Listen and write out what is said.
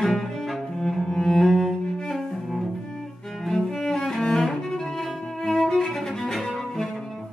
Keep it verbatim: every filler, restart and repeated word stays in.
(no speech)